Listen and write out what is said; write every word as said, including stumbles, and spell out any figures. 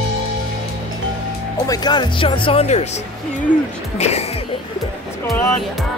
Oh my God, it's John Saunders! Huge! What's going on?